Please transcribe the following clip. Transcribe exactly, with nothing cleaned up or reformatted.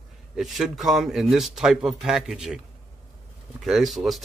It should come in this type of packaging. Okay, so let's